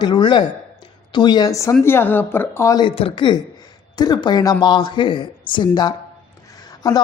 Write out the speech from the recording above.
உள்ள தூய சந்தியாகப்பர் ஆலயத்திற்கு திருப்பயணமாக சென்றார். அந்த